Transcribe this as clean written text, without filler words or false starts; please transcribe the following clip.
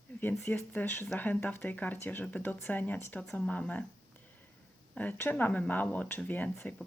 Więc jest też zachęta w tej karcie, żeby doceniać to, co mamy. Czy mamy mało, czy więcej, po